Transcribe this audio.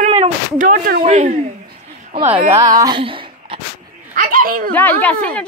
Go to the way. Oh my god. I can't even. Yeah, you got.